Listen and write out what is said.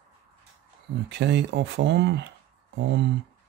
Okay, off, on, on.